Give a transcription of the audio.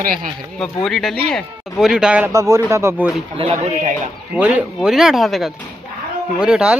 बोरी डली है, बोरी उठा के बोरी उठा, बोरी ले बोरी उठाएगा, बोरी बोरी ना उठा सका, बोरी उठा।